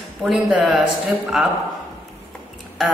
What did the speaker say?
Pulling the strip up.